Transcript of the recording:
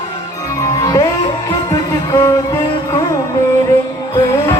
देख के तुझको दिल को मेरे।